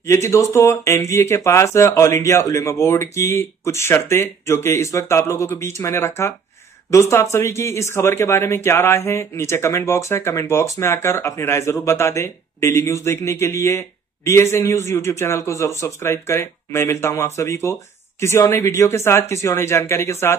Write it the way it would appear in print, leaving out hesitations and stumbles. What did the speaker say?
ये थी दोस्तों एमवीए के पास ऑल इंडिया उलेमा बोर्ड की कुछ शर्तें जो कि इस वक्त आप लोगों के बीच मैंने रखा। दोस्तों आप सभी की इस खबर के बारे में क्या राय है, नीचे कमेंट बॉक्स है, कमेंट बॉक्स में आकर अपनी राय जरूर बता दें। डेली न्यूज देखने के लिए DSA news YouTube channel को जरूर सब्सक्राइब करें। मैं मिलता हूं आप सभी को किसी और नई वीडियो के साथ, किसी और नई जानकारी के साथ।